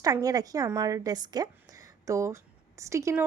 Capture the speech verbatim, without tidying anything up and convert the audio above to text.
টাঙিয়ে রাখি আমার ডেস্কে। তো স্টিকি নোট।